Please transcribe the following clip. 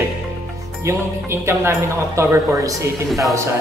Yung income namin ng October 4 is 18,000.